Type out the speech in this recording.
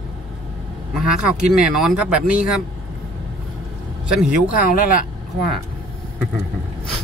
มาหาข้าวกินแน่นอนครับแบบนี้ครับ ฉันหิวข้าวแล้วล่ะว่า